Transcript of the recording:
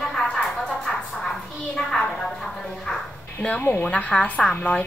นะคะต่ายก็จะผัด3ที่นะคะ เดี๋ยวเราไปทำกันเลยค่ะ เนื้อหมูนะคะ300